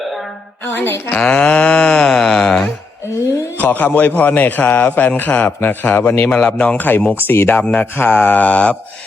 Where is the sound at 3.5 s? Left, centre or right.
Left.